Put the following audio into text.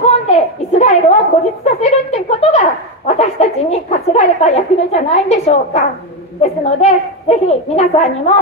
込んでイスラエルを孤立させるっていうことが私たちに課せられた役目じゃないんでしょうか。ですので、ぜひ皆さんにも。